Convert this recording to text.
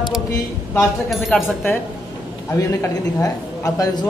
आपको कि प्लास्टर कैसे काट सकते हैं, अभी हमने काट के दिखाया है। आपका जो।